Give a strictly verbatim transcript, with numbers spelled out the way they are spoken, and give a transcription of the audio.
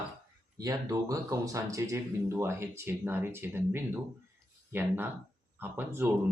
या दोघं कंसांचे जे बिंदू आहेत, छेदणारे छेदनबिंदू, यांना आपण जोडून.